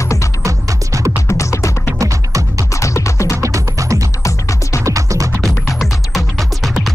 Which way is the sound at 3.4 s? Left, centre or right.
Right.